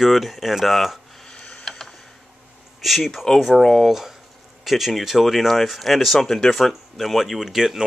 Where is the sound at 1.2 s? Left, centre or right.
Centre.